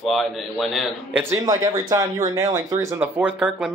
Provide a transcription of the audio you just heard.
Fly, and it went in. It seemed like every time you were nailing threes in the fourth, Kirkland